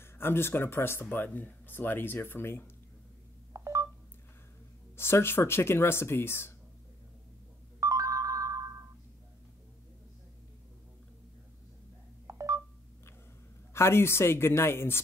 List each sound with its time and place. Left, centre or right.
0.0 s speech: left
3.5 s telephone dialing: right
4.9 s speech: left
7.8 s ringtone: right
12.3 s telephone dialing: right
13.7 s speech: left